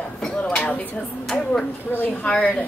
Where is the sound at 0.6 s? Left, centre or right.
Left.